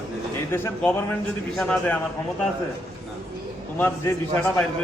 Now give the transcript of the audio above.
এই দেশের গভর্নমেন্ট যদি ভিসা না দেয়, আমার ক্ষমতা আছে? তোমার যে ভিসাটা বাইর।